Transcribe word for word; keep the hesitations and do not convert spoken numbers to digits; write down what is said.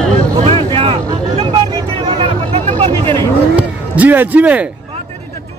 Mobile दे number नहीं तेरे वाला बंदा नंबर नहीं तेरे। जीवे जीवे। बातें दी।